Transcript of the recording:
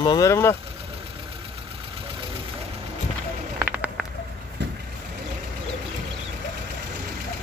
Номери мына.